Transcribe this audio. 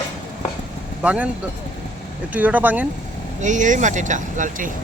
ভাঙেন একটু, ইয়েটা ভাঙেন। এই মাটিটা লালটি।